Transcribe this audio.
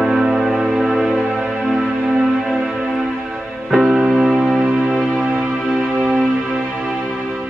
(no speech)